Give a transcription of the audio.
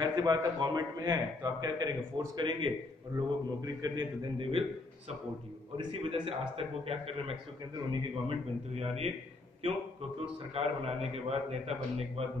सी बात है, गवर्नमेंट में है तो आप क्या करेंगे, फोर्स करेंगे और लोगों को नौकरी करनी है तो then they will support you. और इसी वजह से आज तक वो क्या कर रहे हैं, मैक्सिको के अंदर उन्हीं की गवर्नमेंट बनती हुई आ रही है। क्यों? क्योंकि उस सरकार बनाने के बाद, नेता बनने के बाद।